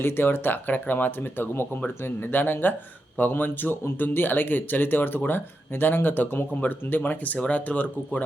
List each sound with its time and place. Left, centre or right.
0.0 s speech: left
7.3 s speech: left